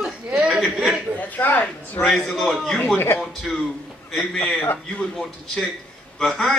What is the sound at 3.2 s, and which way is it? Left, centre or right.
A man's voice, centre.